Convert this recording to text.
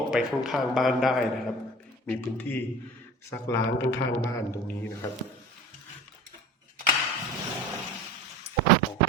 ไปข้างๆบ้านได้นะครับ มีพื้นที่ซักล้างข้างๆบ้านตรงนี้นะครับ ออก